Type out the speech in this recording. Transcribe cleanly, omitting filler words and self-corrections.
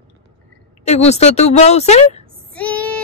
¿Te gustó tu Bowser? Sí.